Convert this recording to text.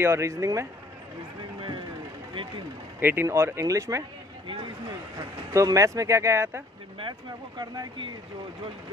और रीजनिंग में? रीजनिंग में 18। 18 और इंग्लिश में? इंग्लिश में 30। तो मैथ्स में क्या क्या आया था? मैथ्स में आपको करना है कि जो जो।